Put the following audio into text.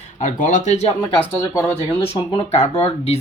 আর গলাতে যে আপনার কাজটা যে করা হয়েছে, এখানে সম্পূর্ণ কাটওয়ার্ক।